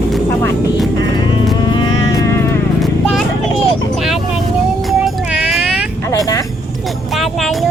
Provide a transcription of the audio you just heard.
สวัสดีค่ะ ติดตามนันนุ่นด้วยนะ อะไรนะ ติดตามนัน